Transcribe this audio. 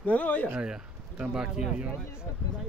Não, não, aí. Aí, ó. Tambaqui aí, ó.